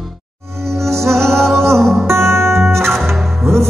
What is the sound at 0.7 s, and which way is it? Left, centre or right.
Music, right.